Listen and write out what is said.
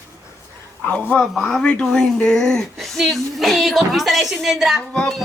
అవ్వ బాబెటు పోయిండే. నీకు పిసలేసింది ఏంద్రా?